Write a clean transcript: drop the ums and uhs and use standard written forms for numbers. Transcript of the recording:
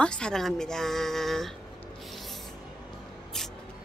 사랑합니다.